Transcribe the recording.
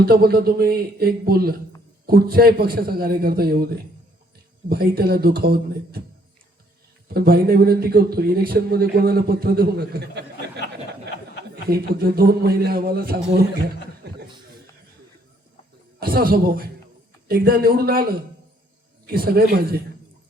बोलता बोलता तुम्ही एक बोललं, कुठच्याही पक्षाचा कार्यकर्ता येऊ दे, भाई त्याला दुखावत नाहीत. पण भाईंना विनंती करतो, इलेक्शनमध्ये कोणाला पत्र देऊ नका. हे फक्त 2 महिने आम्हाला सांभाळून घ्या. असा स्वभाव आहे. एकदा निवडून आलं की सगळे माझे.